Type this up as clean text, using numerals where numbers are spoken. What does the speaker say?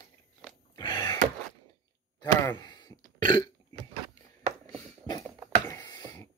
Time.